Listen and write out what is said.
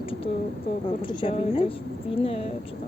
Czy to poczucia winy? Jakiegoś winy, czy tam.